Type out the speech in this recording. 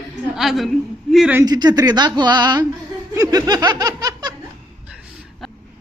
अजून हिरोईनची छत्री दाखवा.